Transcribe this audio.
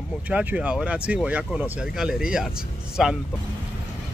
Muchachos, y ahora sí voy a conocer Galerías Santo.